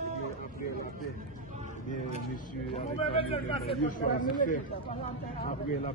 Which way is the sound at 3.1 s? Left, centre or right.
Centre.